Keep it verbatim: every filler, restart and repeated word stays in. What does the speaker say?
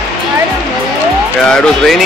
I don't know. Yeah, it was raining.